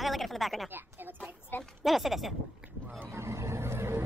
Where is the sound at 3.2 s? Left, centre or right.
Right.